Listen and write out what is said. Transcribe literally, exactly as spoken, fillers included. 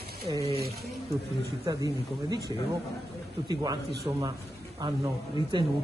E tutti i cittadini, come dicevo, tutti quanti insomma hanno ritenuto.